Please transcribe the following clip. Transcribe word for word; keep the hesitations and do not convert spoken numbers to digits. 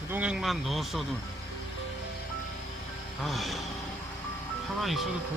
부동액만 넣었어도, 아, 가만히 있어도.